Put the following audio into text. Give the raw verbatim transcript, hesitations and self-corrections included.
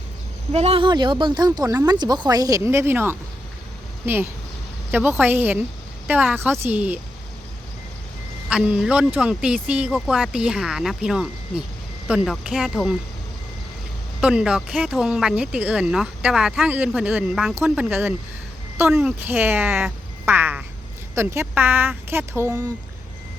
เวลาเฮาเหลียวเบิ่งเทิงต้นมันสิบ่ค่อยเห็นเด้พี่น้อง นี่ จะบ่ค่อยเห็น แต่ว่าเขาสิ อันล่นช่วงตีสี่กว่าๆตีห้านะพี่น้องนี่ต้นดอกแค่ธง ต้นดอกแค่ธงบันยติเอิญเนาะแต่ว่าทางอื่นเพิ่นเอิญบางคนเพิ่นก็เอิญ ต้นแค ป่าต้นแค่ป่าแค่ธง